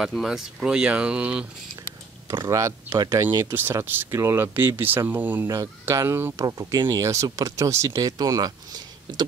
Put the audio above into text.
Buat Mas Bro yang berat badannya itu 100 kilo lebih bisa menggunakan produk ini ya, Super Chosi Daytona. Itu.